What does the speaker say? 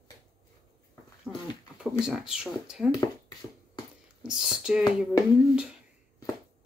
Right, I put my extract in. Let's stir you round.